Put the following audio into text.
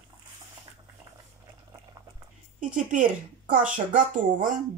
И теперь каша готова.